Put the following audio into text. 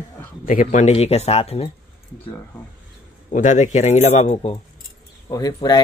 देखिए पंडित जी के साथ में। उधर देखिए रंगीला बाबू को, वो भी पूरा।